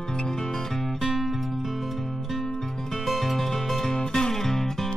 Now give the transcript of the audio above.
(no speech)